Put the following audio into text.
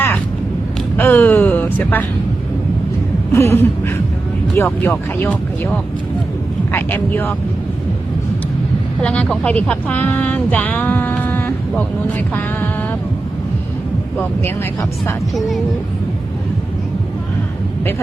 เออใช่ปะ หยอกหยอกค่ะหยอกค่ะหยอก I am หยอก พลังงานของใครดีครับท่านจ้า บอกหนูหน่อยครับ บอกเมียงหน่อยครับ สาธุ เป็น